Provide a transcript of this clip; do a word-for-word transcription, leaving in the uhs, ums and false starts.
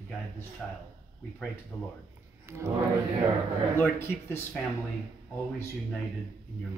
Guide this child. We pray to the Lord. Lord, hear our prayer. Lord, keep this family always United in your love.